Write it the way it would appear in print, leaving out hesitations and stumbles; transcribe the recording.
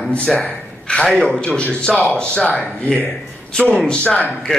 债，还有就是造善业、种善根。